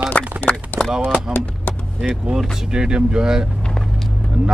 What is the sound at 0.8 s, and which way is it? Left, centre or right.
Speech, centre.